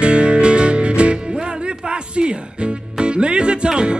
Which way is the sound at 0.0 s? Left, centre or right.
Right.